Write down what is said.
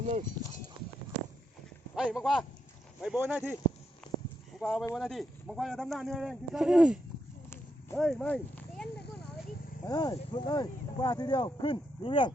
เลย ไปมังควาไปโบนให้ที มังควาไปโบนให้ทีมังควาอย่าทำหน้าเหนื่อยเลยกินข้าวยัง เฮ้ยไม่ ไปเลยสุดเลยมังควาทีเดียวขึ้นรู้เรื่อง